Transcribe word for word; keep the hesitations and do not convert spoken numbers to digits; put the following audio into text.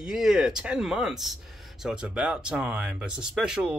Year, ten months. So it's about time. But it's a special.